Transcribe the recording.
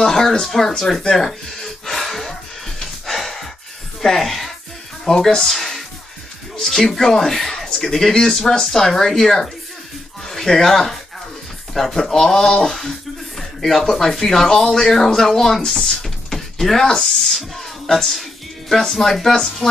The hardest parts right there. Okay, focus. Just keep going. They give you this rest time right here. Okay, gotta put my feet on all the arrows at once. Yes! That's my best plan.